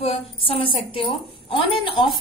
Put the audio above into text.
समझ सकते हो। On end of.